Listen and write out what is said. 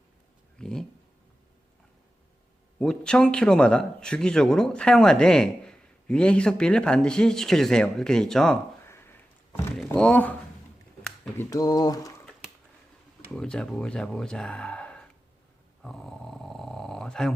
여기 5,000km마다 주기적으로 사용하되 위에 희석비를 반드시 지켜주세요. 이렇게 돼 있죠. 그리고 여기도 보자. 사용.